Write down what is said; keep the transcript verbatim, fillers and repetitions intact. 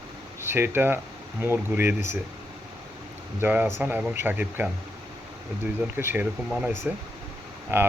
সেটা মোড় ঘুরিয়ে দিছে। জয়া আহসান এবং শাকিব খান দুইজনকে সেরকম মানাইছে। আর।